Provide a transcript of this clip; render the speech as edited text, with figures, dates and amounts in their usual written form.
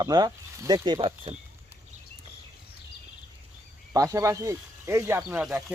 আপনারা দেখতেই পাচ্ছেন। পাশাপাশি এই যে আপনারা দেখেন।